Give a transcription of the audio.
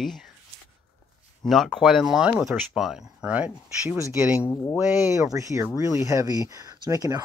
Not quite in line with her spine, right? She was getting way over here, really heavy. It's making it